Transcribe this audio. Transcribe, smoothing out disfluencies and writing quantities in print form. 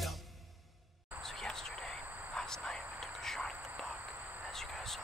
So yesterday, last night, I took a shot at the buck, as you guys saw.